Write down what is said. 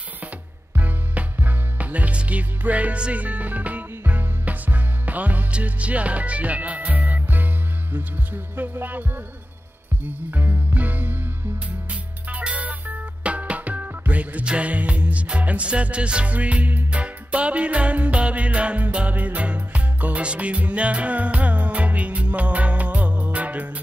Let's give praises unto Jah Jah. Break the chains and set us free. Babylon, Babylon, Babylon, 'cause we now in modern.